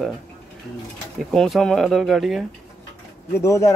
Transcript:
ये कौन सा मॉडल गाड़ी है? ये 2000।